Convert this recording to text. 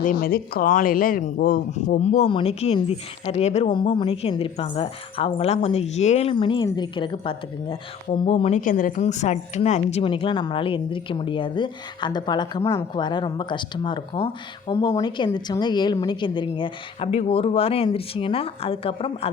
அதேமாதிரி காலையில் 9 மணிக்கு நிறைய பேர் 9 மணிக்கு எந்திரிப்பாங்க. அவங்களாம் கொஞ்சம் 7 மணி எந்திரிக்கிறதுக்கு பார்த்துக்குங்க. 9 மணிக்கு எந்திரிக்கவங்க சட்டுன்னு 5 மணிக்கெலாம் நம்மளால் எந்திரிக்க முடியாது. அந்த பழக்கமும் நமக்கு வர ரொம்ப கஷ்டமாக இருக்கும். 9 மணிக்கு எந்திரிச்சவங்க 7 மணிக்கு எந்திரிங்க. அப்படி ஒரு வாரம் எந்திரிச்சிங்கன்னா அதுக்கப்புறம்.